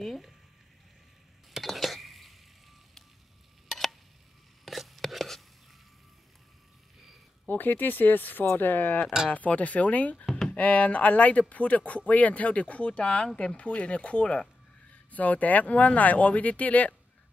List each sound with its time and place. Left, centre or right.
0.0 s speech: centre
1.5 s whispering: centre
3.6 s a sound: centre
7.4 s speech: left
9.3 s speech: left